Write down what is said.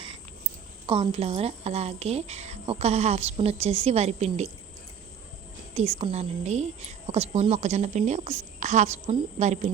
Cornflour, అలాగే ఒక half spoon వచ్చేసి వరిపిండి తీసుకున్నానండి. ఒక స్పూన్ మొక్కజొన్న పిండి, ఒక హాఫ్ స్పూన్ వరిపిండి.